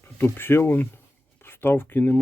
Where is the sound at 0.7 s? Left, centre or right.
Left.